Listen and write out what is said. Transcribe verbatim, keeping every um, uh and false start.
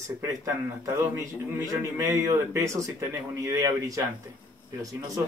Se prestan hasta dos, un millón y medio de pesos si tenés una idea brillante. Pero si no sos